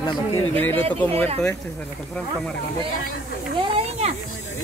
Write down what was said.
Aquí, mira, le tocó mover todo esto y se lo temprano estamos arreglando.